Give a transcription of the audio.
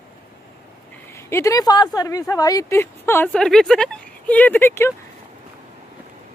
इतनी fast service है भाई, इतनी फास्ट सर्विस है। ये देखियो।